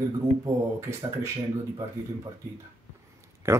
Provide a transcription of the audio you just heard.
Del gruppo che sta crescendo di partita in partita.